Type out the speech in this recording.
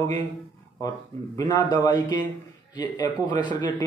और बिना दवाई के ये एक्यूप्रेशर के।